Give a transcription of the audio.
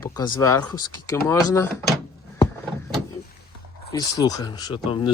Поки зверху, скільки можна. І слухаємо, що там внизу.